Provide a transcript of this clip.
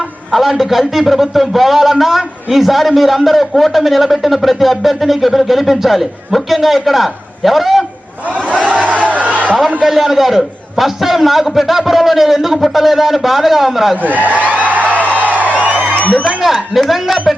అలాంటి కల్తీ ప్రభుత్వం పోవాలన్నా ఈసారి మీరందరూ కూటమి నిలబెట్టిన ప్రతి అభ్యర్థిని గెలిపించాలి. ముఖ్యంగా ఇక్కడ ఎవరు? పవన్ కళ్యాణ్ గారు. ఫస్ట్ టైం నాకు పిఠాపురంలో నేను ఎందుకు పుట్టలేదా అని బాధగా ఉంది నాకు. నిజంగా నిజంగా.